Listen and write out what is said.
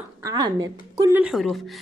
عامة كل الحروف.